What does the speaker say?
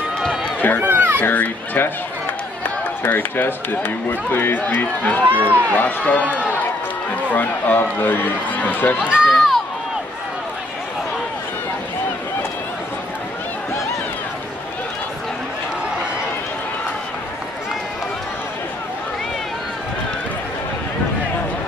Terry Test. Terry Test, if you would please meet Mr. Roscoe in front of the concession stand.